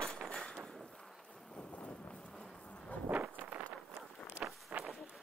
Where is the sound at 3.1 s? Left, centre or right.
Right.